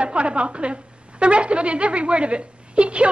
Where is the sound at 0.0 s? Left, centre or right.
Right.